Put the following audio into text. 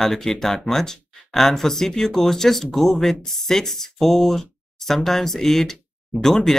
Allocate that much. And for CPU cores, just go with 6, 4, sometimes 8. Don't be